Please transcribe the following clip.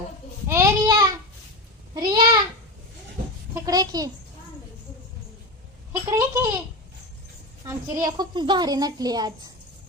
ए रिया, रिया, इकडे की, इकडे की. आमची रिया खूप भारी नटली आज.